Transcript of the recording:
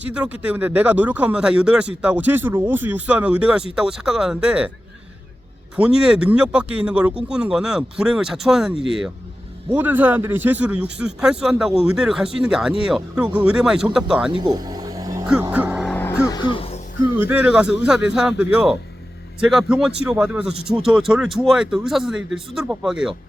찌들었기 때문에 내가 노력하면 다 의대 갈 수 있다고, 재수를 5수 6수 하면 의대 갈 수 있다고 착각하는데 본인의 능력 밖에 있는 거를 꿈꾸는 거는 불행을 자초하는 일이에요. 모든 사람들이 재수를 6수 8수 한다고 의대를 갈 수 있는 게 아니에요. 그리고 그 의대만이 정답도 아니고 그 의대를 가서 의사 된 사람들이요, 제가 병원 치료 받으면서 저를 좋아했던 의사 선생님들이 수두룩 빡빡해요.